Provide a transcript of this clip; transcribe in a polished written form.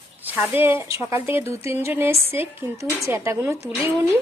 ছাদে সকাল থেকে দু তিনজন এসছে, কিন্তু চ্যাটাগুলো তুলেও নি।